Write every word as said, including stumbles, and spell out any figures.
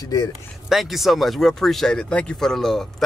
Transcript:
She did it. Thank you so much. We appreciate it. Thank you for the love.